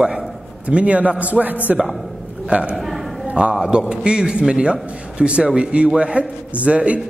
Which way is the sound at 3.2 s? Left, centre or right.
Right.